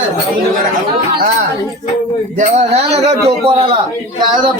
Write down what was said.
हा, देवा नाही ना का टोपवाला काय.